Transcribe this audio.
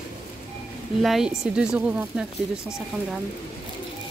L'ail, c'est 2,29 € les 250 grammes.